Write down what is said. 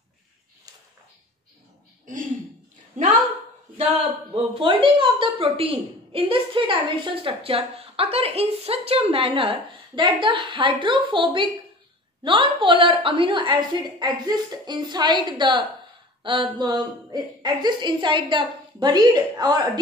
Now the folding of the protein in this three-dimensional structure occur in such a manner that the hydrophobic non-polar amino acid exists inside the buried or